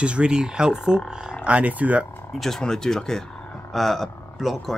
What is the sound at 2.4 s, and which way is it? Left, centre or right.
Speech, centre.